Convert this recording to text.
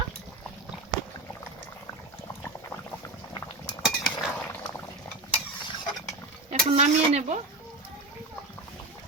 এখন নামিয়ে নেব।